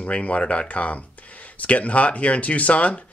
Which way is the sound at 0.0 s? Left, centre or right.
Left.